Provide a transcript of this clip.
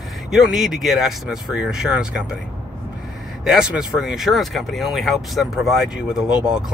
You don't need to get estimates for your insurance company. The estimates for the insurance company only helps them provide you with a lowball claim.